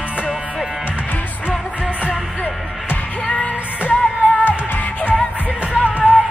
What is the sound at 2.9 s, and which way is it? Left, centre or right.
Music, left.